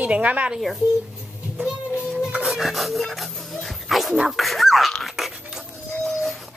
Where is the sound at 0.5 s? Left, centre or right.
Centre.